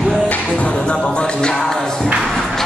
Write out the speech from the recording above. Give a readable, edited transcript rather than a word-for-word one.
They cutting up on budget.